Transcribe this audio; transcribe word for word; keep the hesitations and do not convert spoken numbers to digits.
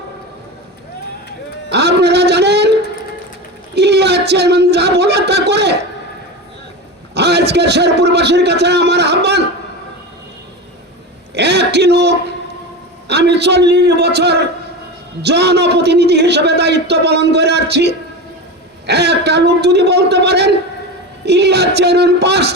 আপনারা জানেন, ইলিয়াস চেয়ারম্যান যা বলে তা করে। আজকে শেরপুরবাসীর কাছে আমার আহ্বান, একটি লোক, আমি চল্লিশ বছর জনপ্রতিনিধি হিসেবে দায়িত্ব পালন করে আসছি, একটা লোক যদি বলতে পারেন ইলিয়াস চেয়ারম্যান পাঁচ।